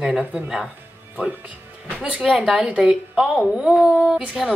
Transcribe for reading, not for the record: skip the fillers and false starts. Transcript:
Jeg nok, hvem er folk. Nu skal vi have en dejlig dag, og vi skal have noget.